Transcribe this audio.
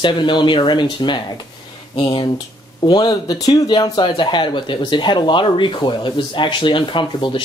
7mm Remington mag. And one of the two downsides I had with it was it had a lot of recoil. It was actually uncomfortable to